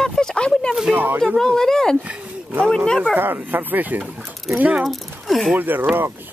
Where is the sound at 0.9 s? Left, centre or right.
Right.